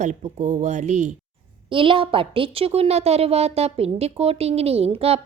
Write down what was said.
కలుపుకోవాలి. ఇలా పట్టించుకున్న తరువాత పిండి కోటింగ్ని ఇంకా